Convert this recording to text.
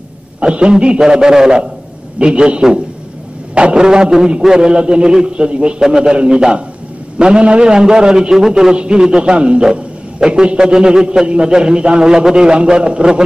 Ha sentito la parola di Gesù, ha provato nel cuore la tenerezza di questa maternità, ma non aveva ancora ricevuto lo Spirito Santo e questa tenerezza di maternità non la poteva ancora approfondire.